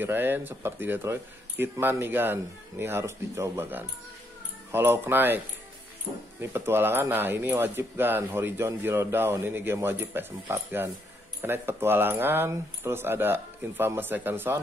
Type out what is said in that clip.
Rain seperti Detroit. Hitman nih gan, ini harus dicoba kan. Hollow Knight, ini petualangan. Nah ini wajib gan. Horizon Zero Dawn, ini game wajib PS4 gan. Knight petualangan. Terus ada Infamous Second Son.